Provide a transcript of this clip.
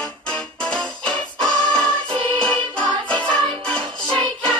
It's party, party time. Shake.